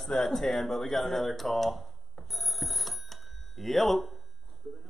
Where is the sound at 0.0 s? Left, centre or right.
Centre.